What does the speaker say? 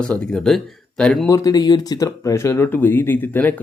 സാധിക്കുന്നുണ്ട്. തരുൺ മൂർത്തിയുടെ ഈ ഒരു ചിത്രം പ്രേക്ഷകരിലോട്ട് വലിയ രീതിയിൽ തന്നെ.